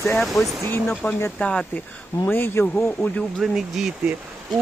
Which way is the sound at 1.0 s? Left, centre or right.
Left.